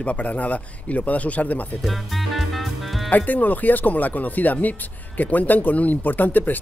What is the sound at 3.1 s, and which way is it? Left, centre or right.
Speech, left.